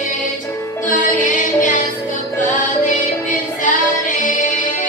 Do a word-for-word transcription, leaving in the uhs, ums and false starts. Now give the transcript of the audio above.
Doar El ne-a scăpat de pierzare.